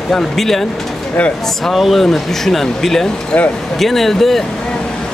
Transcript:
Yani bilen, Evet. sağlığını düşünen, bilen Evet. genelde.